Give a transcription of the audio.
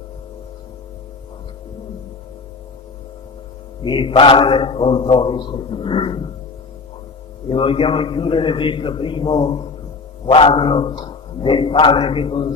Il Padre contò i suoi figli. E vogliamo chiudere questo primo quadro del Padre che